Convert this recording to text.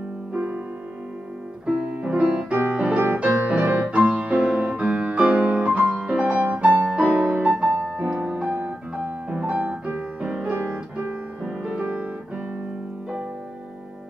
(no speech)